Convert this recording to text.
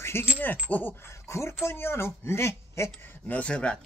Hygine, kurkonjanu, ne, no se vrat.